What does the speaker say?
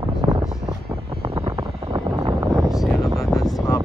See, look at this up.